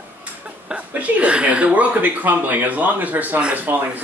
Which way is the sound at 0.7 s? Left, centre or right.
Right.